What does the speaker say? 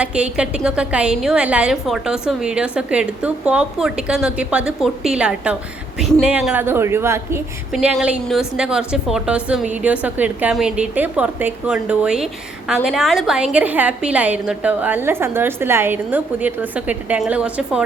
Cake കട്ടിങ്ങൊക്കെ കഴിഞ്ഞു. എല്ലാവരും ഫോട്ടോസും വീഡിയോസൊക്കെ എടുത്തു. പോപ്പ് പൊട്ടിക്കാൻ നോക്കിയപ്പോൾ അത് പൊട്ടിയില്ല കേട്ടോ. പിന്നെ ഞങ്ങളത് ഒഴിവാക്കി. പിന്നെ ഞങ്ങൾ ഇന്നൂസിന്റെ കുറച്ച് ഫോട്ടോസും വീഡിയോസൊക്കെ എടുക്കാൻ വേണ്ടിയിട്ട് പുറത്തേക്ക് കൊണ്ടുപോയി. അങ്ങനെ ആൾ ഭയങ്കര ഹാപ്പിയിലായിരുന്നു കേട്ടോ, നല്ല സന്തോഷത്തിലായിരുന്നു. പുതിയ ഡ്രസ്സൊക്കെ ഇട്ടിട്ട് ഞങ്ങൾ കുറച്ച്